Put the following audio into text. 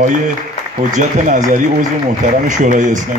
آقای حجت نظری، عضو محترم شورای اسلامی.